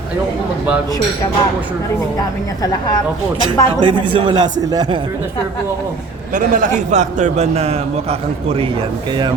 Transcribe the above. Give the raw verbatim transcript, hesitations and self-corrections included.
Ayoko po magbago. Sure ka ba? Opo, sure po ako. Narinig namin niya sa lahat. Opo, sure. Nagbago Hindi simula sila. Sure na sure po ako. Pero malaking factor ba na mukha kang Korean kaya?